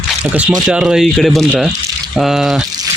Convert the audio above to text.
ಅಕಸ್ಮಾತ್ ಯಾರು ಈ ಕಡೆ ಬಂದ್ರೆ.